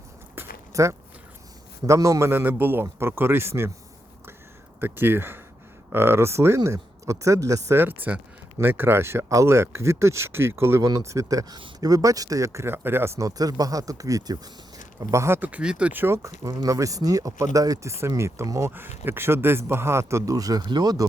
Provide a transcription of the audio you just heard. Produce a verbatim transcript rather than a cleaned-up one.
Це давно в мене не було про корисні такі е, рослини. Оце для серця найкраще. Але квіточки, коли воно цвіте. І ви бачите, як ря- рясно, це ж багато квітів. Багато квіточок навесні опадають і самі. Тому якщо десь багато дуже гльоду,